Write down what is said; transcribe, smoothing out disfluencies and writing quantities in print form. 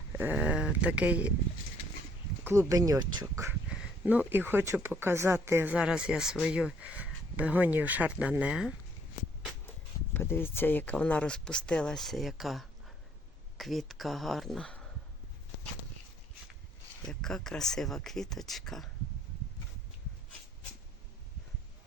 Такий клубеньочок. Ну і хочу показати зараз я свою бегонію шардоне. Подивіться, яка вона розпустилася, яка квітка гарна. Яка красива квіточка.